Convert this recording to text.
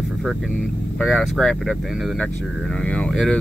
If I gotta scrap it at the end of the next year, you know, it is.